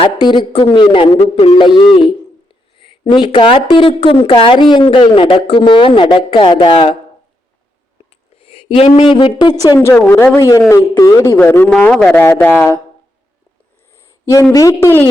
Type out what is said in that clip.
காத்திருக்கும் என் அன்பு பிள்ளையே, நீ காத்திருக்கும் காரியங்கள் நடக்குமா நடக்காதா? என்னை விட்டு சென்ற உறவு என்னை தேடி வருமா வராதா? என் வீட்டில்